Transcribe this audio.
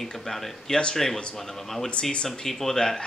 Think about it. Yesterday was one of them. I would see some people that